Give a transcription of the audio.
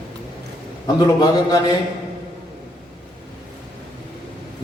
అందులో భాగంగానే.